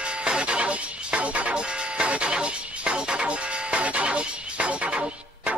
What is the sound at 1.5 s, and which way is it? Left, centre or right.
Music, right.